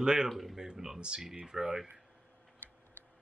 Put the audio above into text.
A little bit of movement on the CD drive.